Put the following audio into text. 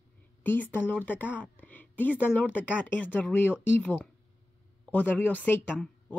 This the Lord the God. This the Lord the God is the real evil or the real Satan.